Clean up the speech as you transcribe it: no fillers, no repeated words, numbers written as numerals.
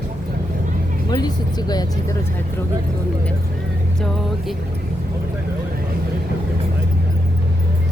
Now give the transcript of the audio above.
멀리서 찍어야 제대로 잘 들어오긴 들어오는데 저기.